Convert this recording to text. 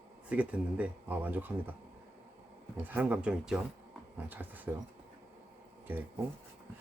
쓰게 됐는데 만족합니다. 사용감 좀 있죠? 잘 썼어요. 이렇게 있고.